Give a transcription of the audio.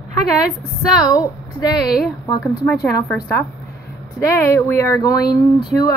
Hi guys, so today, welcome to my channel first off. Today we are going to